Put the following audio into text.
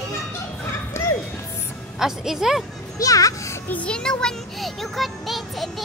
As is it? Yeah, because you know when you cut this,